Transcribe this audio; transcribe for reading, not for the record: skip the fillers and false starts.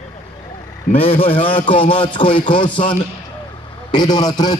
Meho, Jako, Macko i Kosan idu na treći.